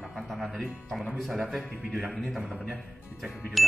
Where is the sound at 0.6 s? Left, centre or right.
Centre.